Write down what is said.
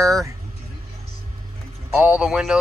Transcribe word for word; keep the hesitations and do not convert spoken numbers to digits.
All the windows.